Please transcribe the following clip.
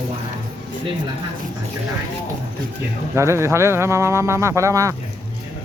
วานเล่มละ50 บาทจะได้ตรงจุดเขียน เดี๋ยวเดี๋ยวทะเลมามามามามาพอแล้วมา